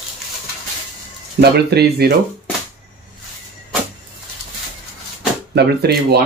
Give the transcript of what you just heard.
330, 331.